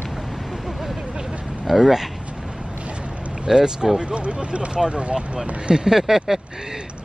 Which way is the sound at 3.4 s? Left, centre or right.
Right.